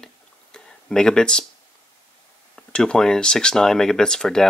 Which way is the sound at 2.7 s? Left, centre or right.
Left.